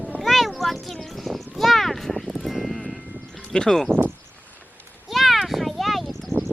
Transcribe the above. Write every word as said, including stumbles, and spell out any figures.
ไล่วัวกินหญ้าค่ะ อืมพี่ทู หญ้าค่ะหญ้าอยู่ตรง